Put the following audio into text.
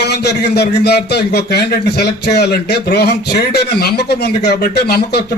జరిగిన తర్వాత ఇంకో క్యాండిడేట్ని సెలెక్ట్ చేయాలంటే ద్రోహం చేయడని నమ్మకం ఉంది కాబట్టి నమ్మకస్తుడు.